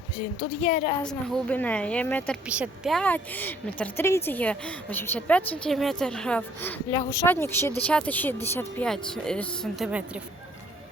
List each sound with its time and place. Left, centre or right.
0.6 s a woman's voice: left
1.0 s a woman's voice: centre